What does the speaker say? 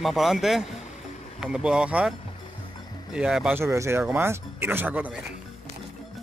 Más para adelante, donde pueda bajar. Y ya de paso veo si hay algo más y lo saco también.